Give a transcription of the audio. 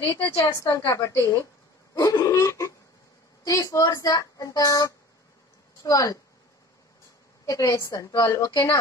3తో చేస్తాం కాబట్టి 3 4 ఎంత? 12. ఇక్కడ వేస్తాను 12. ఓకేనా?